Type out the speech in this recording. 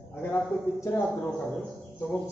अगर आप कोई पिक्चर आप ड्रॉ कर रहे हो तो वो।